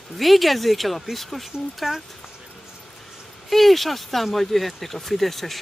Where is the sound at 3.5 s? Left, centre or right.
Centre.